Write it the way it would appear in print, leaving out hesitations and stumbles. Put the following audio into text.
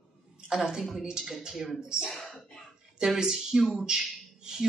And I think we need to get clear on this. There is huge, huge.